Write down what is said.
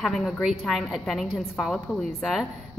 Having a great time at Bennington's Fallapalooza.